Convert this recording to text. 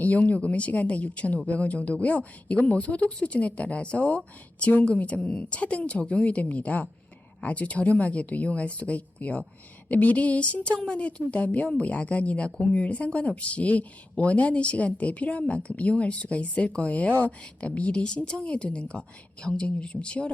이용요금은 시간당 6,500원 정도고요. 이건 뭐 소득 수준에 따라서 지원금이 좀 차등 적용이 됩니다. 아주 저렴하게도 이용할 수가 있고요. 미리 신청만 해둔다면 뭐 야간이나 공휴일 상관없이 원하는 시간대에 필요한 만큼 이용할 수가 있을 거예요. 그러니까 미리 신청해두는 거 경쟁률이 좀 치열하고.